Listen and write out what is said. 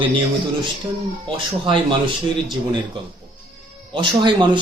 নিয়মিত অনুষ্ঠান অসহায় মানুষের জীবনের গল্প। অসহায় মানুষ।